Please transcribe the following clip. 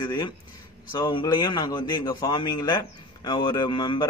So உங்களையும் நாங்கள் வந்து எங்கள் ஃபார்மிங்கில் ஒரு மெம்பர்.